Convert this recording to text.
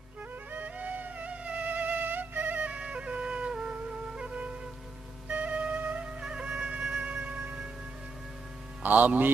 আমি।